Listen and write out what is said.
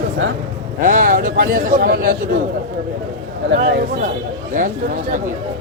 হ্যাঁ, ওটা পানি আছে সামান্য এতটুকু। দেন, সমস্যা কি?